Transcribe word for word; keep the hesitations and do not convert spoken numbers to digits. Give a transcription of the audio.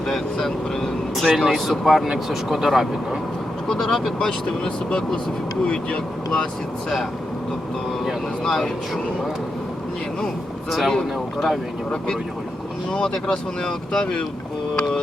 Де акцент Сильний суперник — це Шкода Рапід, ну? Шкода Рапід, бачите, вони себе класифікують як в класі С. Тобто не Ні, ну, кажуть, знаю чому. Ні, ну взагалі Це вони Октавію ніби Рапід- беруть гольф. Ну от якраз вони Октавію.